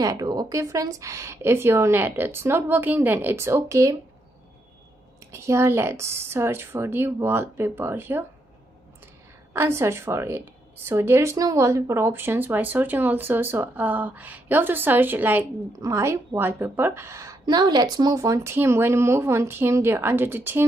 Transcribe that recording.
Network. Okay friends, if your net it's not working, then it's okay. Here let's search for the wallpaper here and search for it. So there is no wallpaper options by searching also. So you have to search like my wallpaper. Now let's move on theme. When you move on theme, there under the theme